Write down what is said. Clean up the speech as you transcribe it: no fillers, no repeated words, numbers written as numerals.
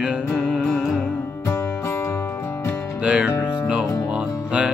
There's no one left.